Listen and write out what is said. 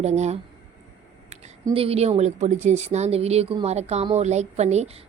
விடுங்க. இந்த வீடியோ உங்களுக்கு பிடிச்சிருந்துச்சுன்னா இந்த வீடியோக்கு மறக்காமல் ஒரு லைக் பண்ணி.